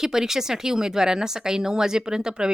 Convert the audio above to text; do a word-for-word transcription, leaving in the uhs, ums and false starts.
परीक्षेसाठी उमेदवारांना सकाळी नऊ वाजेपर्यंत प्रवेश.